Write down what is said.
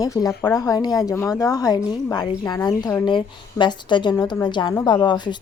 Fill up করা হয়নি আর জমাও দেওয়া হয়নি বাড়ির নানান ধরনের ব্যস্ততার জন্য। তোমরা জানো বাবা অসুস্থ।